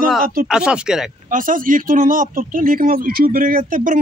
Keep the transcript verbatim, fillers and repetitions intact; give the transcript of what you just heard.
Asos kerak. Asos ikki tonnani olib turibdi, lekin hozir uchovi birga bir.